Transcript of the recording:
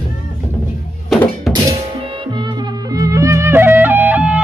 (no speech)